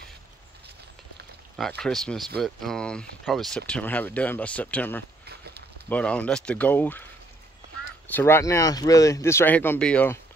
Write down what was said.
Not Christmas, but probably September. Have it done by September. But that's the goal. So right now, really, this right here gonna be a.